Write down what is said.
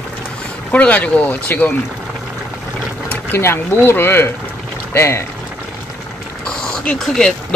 그래가지고 지금 그냥 무를, 네, 크게 크게.